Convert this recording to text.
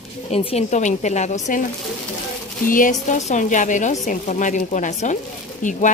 En 120 la docena. Y estos son llaveros en forma de un corazón. Igual.